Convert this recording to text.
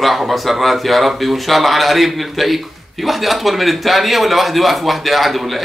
ومسرات يا ربي، وان شاء الله على قريب نلتقيكم. في وحده أطول من الثانية ولا واحدة واقفة وواحدة قاعدة ولا؟